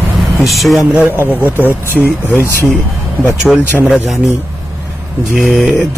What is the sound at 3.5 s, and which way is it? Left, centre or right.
Speech, centre.